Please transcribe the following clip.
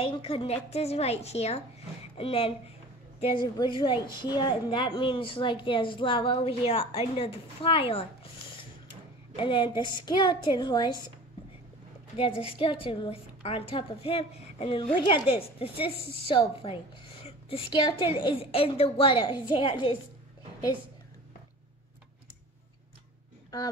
Connectors right here, and then there's a bridge right here, and that means like there's lava over here under the fire. And then the skeleton horse, there's a skeleton on top of him, and then look at this. This is so funny. The skeleton is in the water. His hand is his.